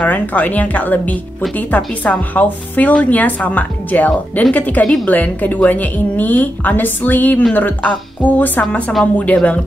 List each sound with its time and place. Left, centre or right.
0.0 s speech: left